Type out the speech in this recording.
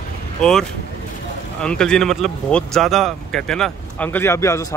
और अंकल जी ने मतलब बहुत ज़्यादा कहते हैं ना, अंकल जी आप भी आ जाओ।